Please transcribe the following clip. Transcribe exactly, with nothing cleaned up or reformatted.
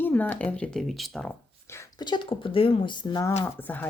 На Everyday Witch Tarot. Спочатку подивимось на загальний.